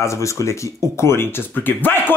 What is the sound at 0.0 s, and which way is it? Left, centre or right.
Speech, left.